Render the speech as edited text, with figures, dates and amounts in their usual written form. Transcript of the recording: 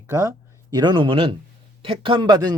이런 의문은 택함 받은.